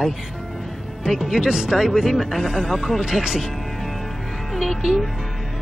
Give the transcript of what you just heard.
Hey, you just stay with him and I'll call a taxi. Nicky.